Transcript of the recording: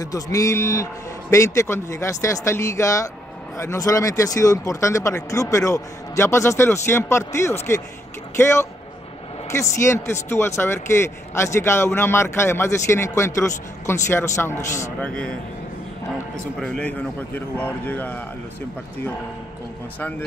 El 2020, cuando llegaste a esta liga, no solamente ha sido importante para el club, pero ya pasaste los 100 partidos. ¿Qué sientes tú al saber que has llegado a una marca de más de 100 encuentros con Seattle Sounders? Bueno, la verdad que no, es un privilegio, no cualquier jugador llega a los 100 partidos con Sounders.